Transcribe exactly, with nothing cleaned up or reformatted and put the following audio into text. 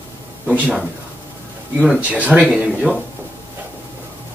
용신합니다. 이거는 제살의 개념이죠.